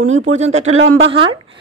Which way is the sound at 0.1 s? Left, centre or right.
Right.